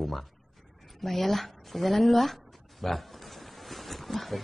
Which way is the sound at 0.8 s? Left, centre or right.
Centre.